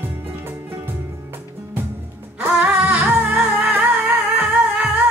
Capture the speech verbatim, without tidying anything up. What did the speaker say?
Ah.